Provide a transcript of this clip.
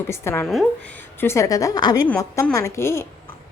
చూపిస్తున్నాను. చూసారు కదా, అవి మొత్తం మనకి.